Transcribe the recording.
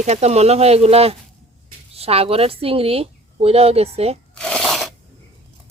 এখানে মনে হয় এগুলা সাগরের চিংড়ি পইরাও গেছে।